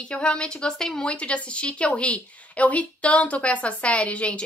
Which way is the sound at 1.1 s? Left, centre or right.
Left.